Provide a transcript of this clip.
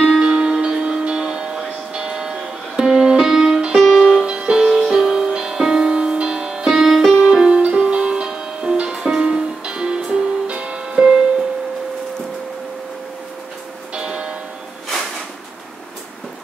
And the goalkeeper well placed to deal with the header. And it's an easy shot.